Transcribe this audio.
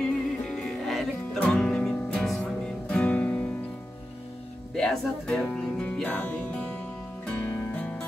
Электронными письмами, безответными, пьяными.